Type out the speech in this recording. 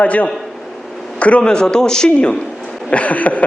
하죠. 그러면서도 신이요.